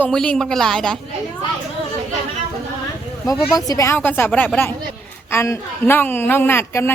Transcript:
วงมือลิงมันก็หลายได้ บ่ สิไปเอาก่อนสา บ่ได้ บ่ได้ อันน้องนัดกับ